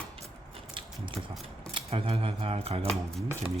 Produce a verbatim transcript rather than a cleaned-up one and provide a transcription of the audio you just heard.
이렇게 해서 살살살살 갉아먹는 재미.